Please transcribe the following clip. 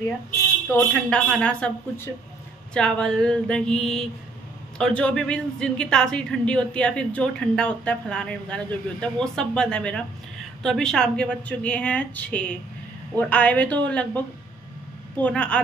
तो ठंडा खाना सब कुछ, चावल, दही और जो भी जिनकी तासीर ठंडी होती है, फिर जो ठंडा होता है फलाने वगैरह जो भी होता है वो सब बंद है मेरा। तो अभी शाम के बज चुके हैं 6 और आए हुए तो लगभग पौना।